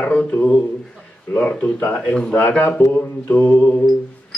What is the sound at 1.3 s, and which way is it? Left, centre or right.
A man's voice, left.